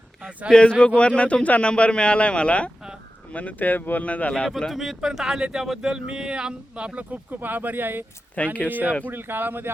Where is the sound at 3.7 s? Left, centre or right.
Left.